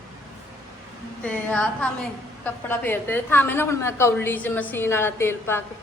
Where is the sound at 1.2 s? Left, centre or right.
Centre.